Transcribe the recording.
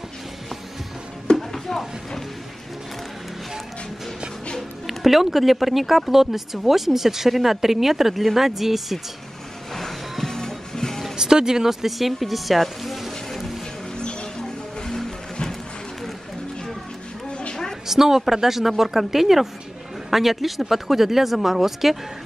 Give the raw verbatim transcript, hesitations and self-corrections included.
Пленка для парника, плотность восемьдесят, ширина три метра, длина десять. сто девяносто семь пятьдесят. Снова в продаже набор контейнеров. Они отлично подходят для заморозки.